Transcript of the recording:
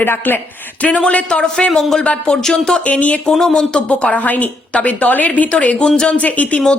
রাখলেন। তৃণমূলের তরফে মঙ্গলবার পর্যন্ত এ নিয়ে কোনো মন্তব্য করা হয়নি। তবে দলের ভিতরে গুঞ্জন যে ইতিমধ্যে।